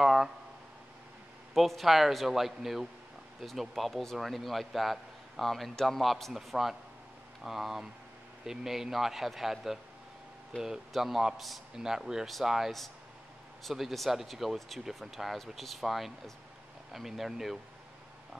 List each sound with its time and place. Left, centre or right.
0.0 s a sound: centre
1.5 s a man's voice: centre
6.3 s a man's voice: centre
10.5 s speech: left
10.9 s a man's voice: centre